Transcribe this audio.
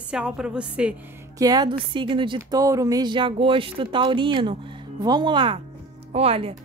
Especial para você, que é do signo de Touro, mês de agosto, taurino. Vamos lá. Olha,